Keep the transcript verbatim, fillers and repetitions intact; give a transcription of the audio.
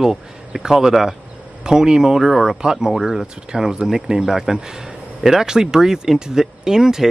They call it a pony motor or a putt motor. That's what kind of was the nickname back then. It actually breathed into the intake.